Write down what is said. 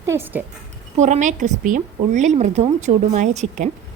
Taste. പുറമേ ക്രിസ്പിയും ഉള്ളിൽ മൃദുവും ചൂടുമായ chicken.